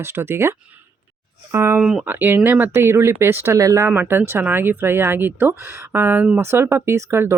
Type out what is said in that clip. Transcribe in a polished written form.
ಅಷ್ಟೊತ್ತಿಗೆ. ಎಣ್ಣೆ ಮತ್ತು ಈರುಳ್ಳಿ ಪೇಸ್ಟಲ್ಲೆಲ್ಲ ಮಟನ್ ಚೆನ್ನಾಗಿ ಫ್ರೈ ಆಗಿತ್ತು. ಸ್ವಲ್ಪ ಪೀಸ್ಗಳು.